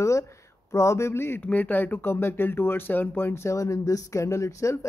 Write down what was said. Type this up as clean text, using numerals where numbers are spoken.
Probably it may try to come back till towards 7.7 in this candle itself.